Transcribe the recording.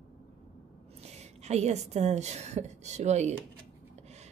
حيزتها شوي.